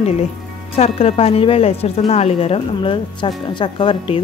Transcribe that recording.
ഉണ്ടല്ലേ, ശർക്കര പാനിയിൽ വിളയിച്ചെടുത്ത നാളികേരം നമ്മൾ ചക്ക വരട്ടിയത്.